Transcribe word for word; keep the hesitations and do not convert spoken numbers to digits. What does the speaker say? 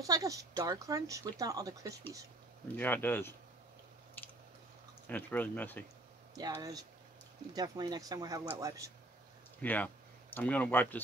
It's like a Star Crunch without all the crispies. Yeah, it does. And it's really messy. Yeah, it is. Definitely next time we'll have wet wipes. Yeah. I'm gonna wipe this.